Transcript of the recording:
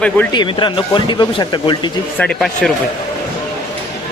गोल्टी आहे मित्रांनो, क्वालिटी बघू शकता गोल्टीची, 550 रुपये.